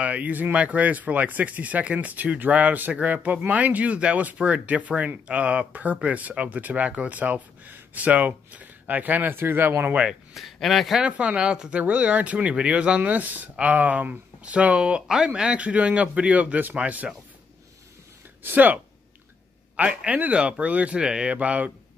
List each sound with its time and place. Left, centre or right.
0.0 s speech: right
10.3 s speech: centre
11.0 s speech: centre
18.4 s speech: right
19.8 s speech: right